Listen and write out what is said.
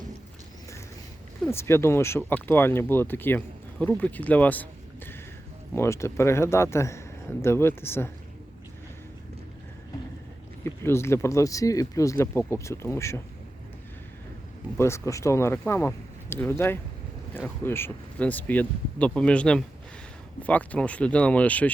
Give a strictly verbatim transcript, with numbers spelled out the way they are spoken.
В принципі, я думаю, що актуальні були такі рубрики для вас. Можете переглядати, дивитися. І плюс для продавців, і плюс для покупців, тому що безкоштовна реклама для людей. Я рахую, що в принципі є допоміжним фактором, що людина може швидше.